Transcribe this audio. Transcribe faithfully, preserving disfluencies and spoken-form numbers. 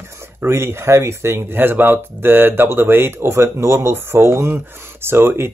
Really heavy thing. It has about the double the weight of a normal phone, so it